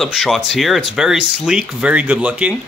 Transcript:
Up shots here. It's very sleek, very good looking.